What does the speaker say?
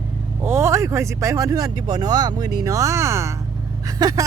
โอ้ยข่อยสิไปฮอดเฮือนอยู่บ่เนาะมื้อนี้เนาะ